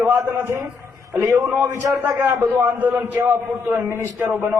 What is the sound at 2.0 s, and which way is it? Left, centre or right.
A man's voice, right.